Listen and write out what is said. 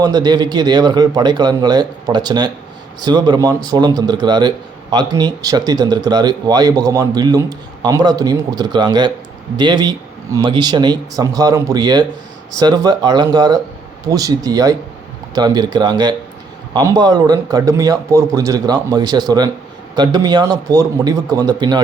வந்த தேவிக்கு தேவர்கள் படைக்கலன்களை படைச்சன. சிவபெருமான் சோளம் தந்திருக்கிறாரு, அக்னி சக்தி தந்திருக்கிறாரு, வாயு பகவான் வில்லும் அமரா துணியும் கொடுத்துருக்குறாங்க. தேவி மகிஷனை சம்ஹாரம் புரிய சர்வ அலங்கார பூஷித்தியாய் கிளம்பியிருக்கிறாங்க. அம்பாளுடன் கடுமையாக போர் புரிஞ்சிருக்கிறான் மகிஷாசுரன். கடுமையான போர் முடிவுக்கு வந்த பின்னாடி.